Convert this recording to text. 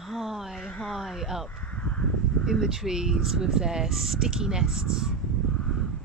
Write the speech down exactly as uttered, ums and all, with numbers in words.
High, high up in the trees with their sticky nests.